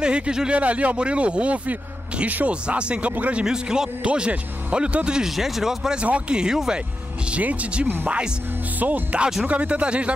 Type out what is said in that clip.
Henrique e Juliano ali, ó, Murilo Huff. Que showzaço em Campo Grande Music, que lotou, gente. Olha o tanto de gente, o negócio parece Rock in Rio, velho. Gente demais, sold out, nunca vi tanta gente na